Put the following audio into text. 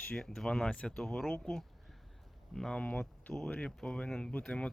2012 року. На моторі повинен бути мотор.